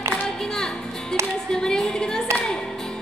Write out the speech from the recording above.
大きな手拍子で盛り上げてください。